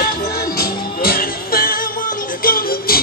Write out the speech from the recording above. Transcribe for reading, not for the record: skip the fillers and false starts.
Gotta find one who's gonna.